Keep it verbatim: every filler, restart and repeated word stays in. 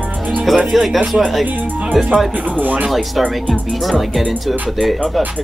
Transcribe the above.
Because I feel like that's what, like, there's probably people who want to like start making beats and like get into it, but they.